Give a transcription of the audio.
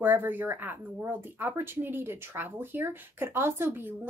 Wherever you're at in the world, the opportunity to travel here could also be